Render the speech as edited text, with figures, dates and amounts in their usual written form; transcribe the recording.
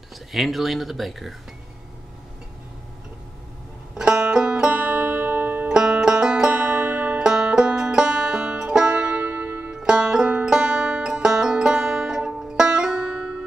This is Angelina the Baker.